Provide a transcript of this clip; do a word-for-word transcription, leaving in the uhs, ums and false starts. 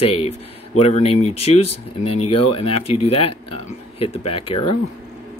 Save, whatever name you choose, and then you go, and after you do that, um, hit the back arrow.